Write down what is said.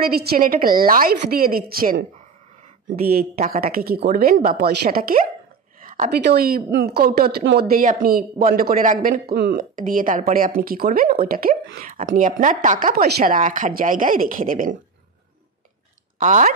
দিচ্ছেন, এটাকে লাইফ দিয়ে দিচ্ছেন। দিয়ে এই টাকাটাকে কী করবেন বা পয়সাটাকে আপনি তো ওই কৌটোর মধ্যেই আপনি বন্ধ করে রাখবেন। দিয়ে তারপরে আপনি কি করবেন, ওইটাকে আপনি আপনার টাকা পয়সা রাখার জায়গায় রেখে দেবেন। আর।